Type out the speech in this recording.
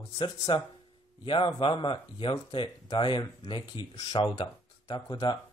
Od srca, ja vama, jel te, dajem neki shoutout. Tako da,